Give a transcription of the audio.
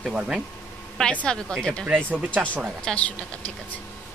পারবেন। প্রাইস হবে কত? এটা প্রাইস হবে 400 টাকা। 400 টাকা, ঠিক আছে।